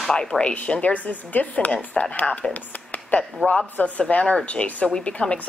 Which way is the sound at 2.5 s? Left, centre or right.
Left.